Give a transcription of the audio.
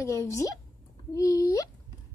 Go zip.